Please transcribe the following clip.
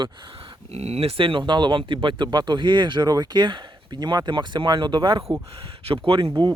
не сильно гнало вам ті батоги, жировики, піднімати максимально доверху, щоб корінь був.